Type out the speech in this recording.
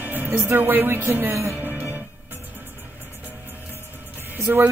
Is there a way we can,